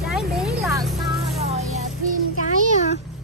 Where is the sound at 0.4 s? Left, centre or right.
Centre.